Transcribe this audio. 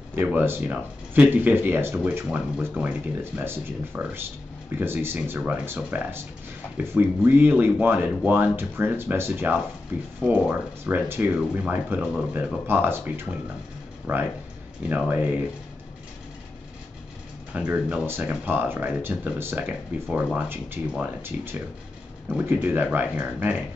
It was, 50-50 as to which one was going to get its message in first, because these things are running so fast. If we really wanted one to print its message out before thread 2, we might put a little bit of a pause between them, right? A 100 millisecond pause, right? A tenth of a second before launching T1 and T2. And we could do that right here in main.